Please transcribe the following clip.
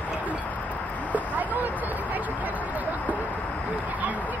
I go into the catcher.